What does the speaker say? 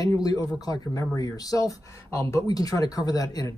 Manually overclock your memory yourself, but we can try to cover that in a